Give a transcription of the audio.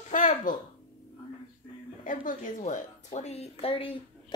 Purple. That book is what, 20, 30?